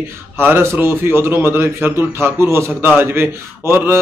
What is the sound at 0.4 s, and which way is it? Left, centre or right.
A man's voice, right.